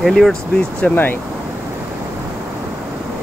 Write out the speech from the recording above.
Elliot's Beach, Chennai.